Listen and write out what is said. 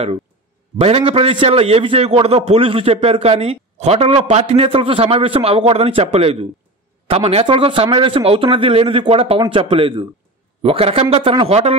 బహిరంగ ప్రదేశాల్లో ఏవి చేయకూడదో పోలీసులు చెప్పారు, కానీ హోటల్లో పార్టీ నేతలతో సమావేశం అవ్వకూడదని చెప్పలేదు. తమ నేతలతో సమావేశం అవుతున్నది లేనిది కూడా పవన్ చెప్పలేదు. ఒక రకంగా తనను హోటల్లో